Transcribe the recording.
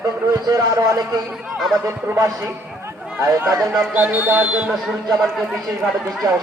এবং রয়েছে আরো অনেকেই আমাদের প্রবাসী, তাদের নাম জানিয়ে দেওয়ার জন্য সুরুজ্জামানকে বিশেষভাবে দৃষ্টি।